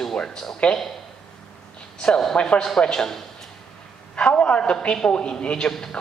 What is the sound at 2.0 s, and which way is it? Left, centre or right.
A man's voice, centre.